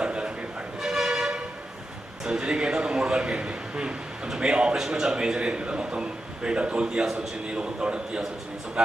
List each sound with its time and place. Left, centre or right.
0.0 s a sound: right
0.8 s toot: centre
2.2 s a man's voice: centre